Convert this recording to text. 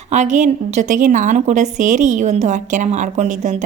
ಹಾಗೆ ಜೊತೆಗೆ ನಾನು ಕೂಡ ಸೇರಿ ಈ ಒಂದು ಹರಕೆನ ಮಾಡ್ಕೊಂಡಿದ್ದು ಅಂತ.